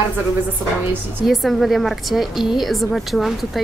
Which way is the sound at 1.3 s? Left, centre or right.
Centre.